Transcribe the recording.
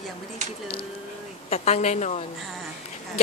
ยังไม่ได้คิดเลย แต่ตั้งแน่นอน ค่ะ